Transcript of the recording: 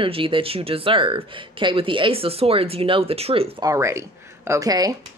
Energy that you deserve. Okay, with the Ace of Swords, you know the truth already. Okay?